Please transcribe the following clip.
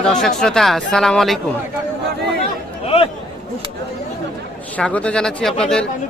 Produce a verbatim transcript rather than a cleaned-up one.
দর্শক শ্রোতা, আসসালামু আলাইকুম। স্বাগত জানাচ্ছি আপনাদের।